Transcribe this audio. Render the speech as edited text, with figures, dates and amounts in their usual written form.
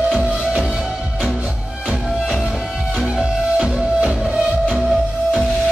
(no speech)